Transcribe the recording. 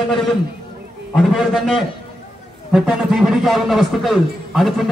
ങ്ങളിലും അതുപോലെ തന്നെ പെട്ടെന്ന് തീപിടിക്കാവുന്ന വസ്തുക്കൾ അടുപ്പിന്റെ.